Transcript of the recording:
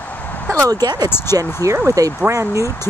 Hello again, it's Jen here with a brand new